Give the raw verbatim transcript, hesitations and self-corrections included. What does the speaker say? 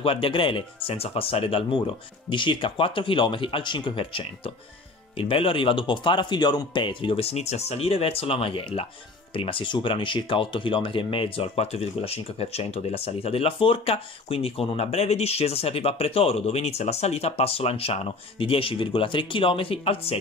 Guardiagrele, senza passare dal muro, di circa quattro chilometri al cinque per cento. Il bello arriva dopo Fara Filiorum Petri, dove si inizia a salire verso la Maiella. Prima si superano i circa otto chilometri e mezzo al quattro virgola cinque per cento della salita della Forca, quindi con una breve discesa si arriva a Pretoro, dove inizia la salita a Passo Lanciano di dieci virgola tre chilometri al sette.